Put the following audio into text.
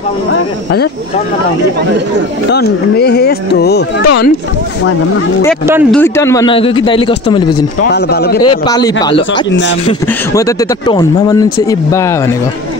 हजुर टन ए यस्तो हो। Ton 1 ton 2 ton भन्नुभएको कि दाइले कस्तो मैले बुझिनँ। पालो पालो के? ए पाली पालो। म त त्यता टनमा भन्नुहुन्छ ए बा भनेको।